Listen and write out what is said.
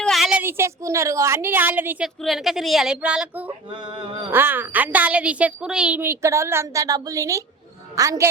వాళ్ళే తీసేసుకున్నారు, అన్ని వాళ్ళే తీసేసుకున్నారు. వెనక తిరిగాలి ఇప్పుడు వాళ్ళకు. అంతా వాళ్ళే తీసేసుకున్నారు. ఇక్కడ వాళ్ళు అంతా డబ్బులు తిని అందుకే.